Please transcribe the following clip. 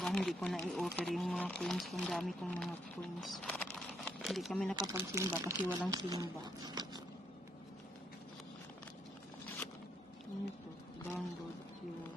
Hindi ko na i-offer yung mga coins. Kung dami kong mga coins. Hindi kami nakapagsimba kasi walang simba. Ano to? Download your